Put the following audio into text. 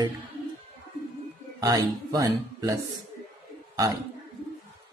I1 plus I.